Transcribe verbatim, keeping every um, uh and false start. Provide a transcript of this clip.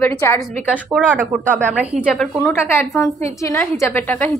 Charge বিকাশ করে order করতে হবে। আমরা হিজাবের কোনো টাকা অ্যাডভান্স নিচ্ছি না, হিজাবের টাকা।